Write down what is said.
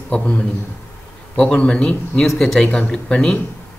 Open பண்ணிக்கோங்க. Open பண்ணி new sketch icon click பண்ணி.